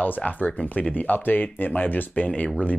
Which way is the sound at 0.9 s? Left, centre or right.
Left.